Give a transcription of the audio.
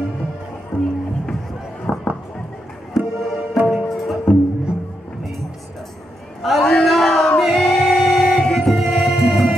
अल्लाह।